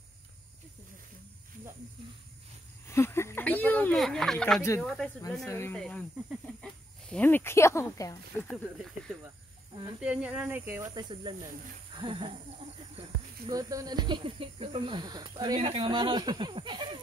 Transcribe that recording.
Ayaw mo. Ikaw jud. Mansa ni mo kuan. Yan, may kuya mo kayo. Ante anya nanay kay watay sudlanan. Goto na din. Kami na kay mama.